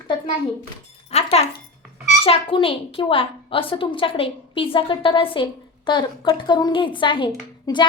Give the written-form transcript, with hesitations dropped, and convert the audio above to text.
नाही. आता चाकूने किंवा असं तुमच्याकडे पिझ्झा कटर असेल तर कट करून घ्यायचं आहे. ज्या